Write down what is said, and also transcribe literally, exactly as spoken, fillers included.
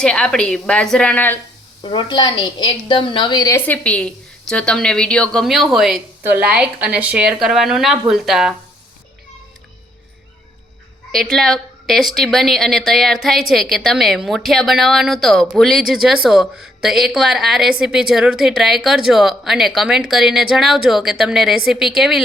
છે આપણી બાજરાના રોટલાની એકદમ નવી રેસીપી. જો તમને વિડીયો ગમ્યો હોય તો લાઈક અને શેર કરવાનું ના ભૂલતા. એટલા ટેસ્ટી બની અને તૈયાર થાય છે કે તમે મુઠિયા બનાવવાનું તો ભૂલી જ જશો. તો એકવાર આ રેસીપી જરૂરથી ટ્રાય કરજો અને કમેન્ટ કરીને જણાવજો કે તમને રેસીપી કેવી.